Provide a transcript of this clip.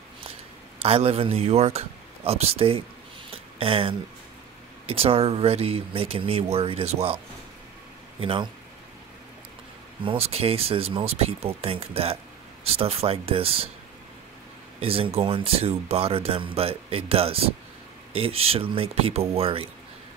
I live in New York, upstate, and it's already making me worried as well. You know? Most cases, most people think that stuff like this isn't going to bother them, but it does. It should make people worry.